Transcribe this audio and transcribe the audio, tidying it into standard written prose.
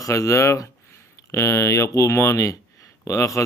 Ahaza yakumani ve.